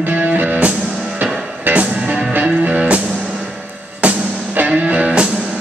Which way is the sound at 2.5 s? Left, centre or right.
Right.